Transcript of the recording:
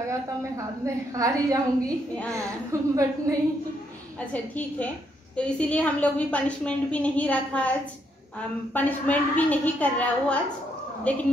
लगा था मैं हाथ में हार ही जाऊंगी, बट नहीं। अच्छा ठीक है, तो इसीलिए हम लोग भी पनिशमेंट भी नहीं रखा आज, पनिशमेंट भी नहीं कर रहा हूँ आज, लेकिन।